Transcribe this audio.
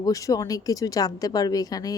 অবশ্য অনেক কিছু জানতে পারবে এখানে।